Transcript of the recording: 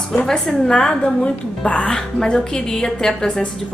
Não vai ser nada muito bar, mas eu queria ter a presença de